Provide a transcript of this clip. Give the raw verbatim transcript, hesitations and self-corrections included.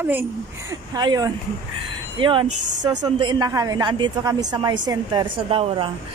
Kami. Ayun. Yun, susunduin na kami. Naandito kami sa my center sa Daura.